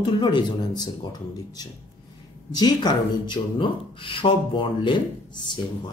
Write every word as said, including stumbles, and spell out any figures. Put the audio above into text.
সমতুল্য রেজোন্যান্সের গঠন দিচ্ছে, যে কারণের জন্য সব bond length same হয়।